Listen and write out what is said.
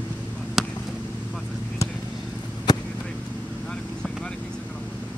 Fața, bine 3. Bine 3. N-are cum să, n-are cum să la portier.